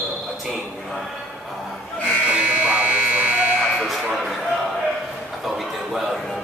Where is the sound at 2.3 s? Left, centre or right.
Right.